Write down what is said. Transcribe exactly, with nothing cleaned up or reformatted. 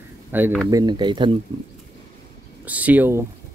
Đây là bên cái thân siêu.